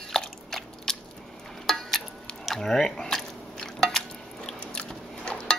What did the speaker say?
All right.